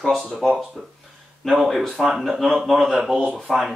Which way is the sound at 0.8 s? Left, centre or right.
Centre.